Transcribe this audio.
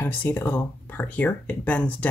Kind of see that little part here? It bends down.